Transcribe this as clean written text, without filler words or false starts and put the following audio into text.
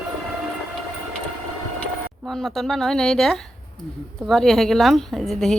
মন মতন বানায় নাই রে, তো বাড়ি হয়ে গেলাম। এই যে দেখি।